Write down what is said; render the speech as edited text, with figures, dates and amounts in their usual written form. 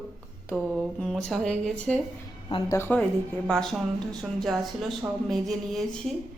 তো মোছা হয়ে গেছে। আর দেখো এদিকে বাসন টাসন যা ছিল সব মেজে নিয়েছি।